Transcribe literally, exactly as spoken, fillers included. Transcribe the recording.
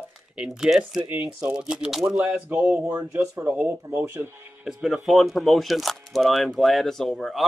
In Guess the Ink. So I'll give you one last goal horn just for the whole promotion. It's been a fun promotion, but I am glad it's over.